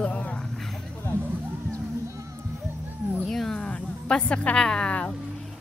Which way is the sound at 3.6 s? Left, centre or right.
Left.